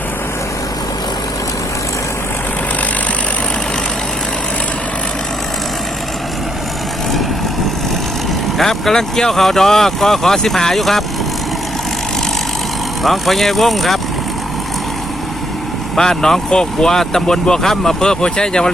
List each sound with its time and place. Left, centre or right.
8.5 s speech: centre
13.0 s speech: centre
16.0 s speech: centre